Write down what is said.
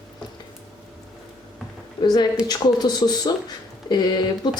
Özellikle çikolata sosu bu.